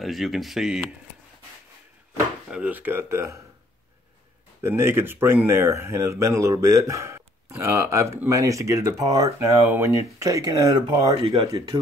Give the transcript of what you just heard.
As you can see, I've just got the naked spring there, and it's bent a little bit. I've managed to get it apart. Now, when you're taking it apart, you got your